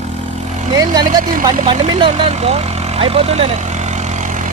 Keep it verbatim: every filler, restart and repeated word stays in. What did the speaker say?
నేను కనుక దీని బండి బండి మీద ఉన్నా అనుకో, అయిపోతుండే నేను.